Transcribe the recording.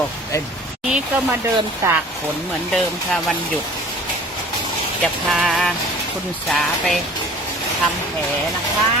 นี้ก็มาเดินตากฝนเหมือนเดิมค่ะวันหยุด จะพาคุณสาไปทำแผลนะคะ